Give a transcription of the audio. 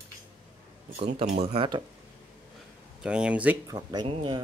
Độ cứng tầm MH đó. Cho anh em dích hoặc đánh.